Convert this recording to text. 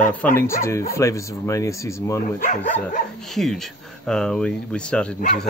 Funding to do Flavours of Romania Season 1, which was huge. We started in